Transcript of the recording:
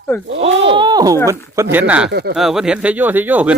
โอ้ เพิ่นเห็นน่ะ เออ เพิ่นเห็นเทโย เทโยขึ้น